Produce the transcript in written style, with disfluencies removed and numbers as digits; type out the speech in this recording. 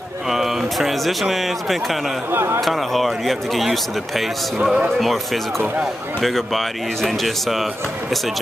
Transitioning, it's been kind of hard. You have to get used to the pace, you know, more physical, bigger bodies, and just it's a